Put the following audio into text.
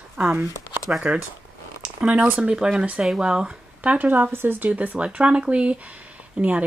records. And I know some people are going to say, well, doctor's offices do this electronically and yada.